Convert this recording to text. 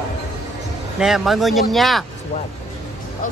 Nè mọi người nhìn nha.